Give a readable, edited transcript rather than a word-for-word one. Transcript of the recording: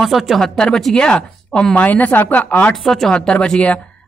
974 बच गया और माइनस आपका 874 बच गया।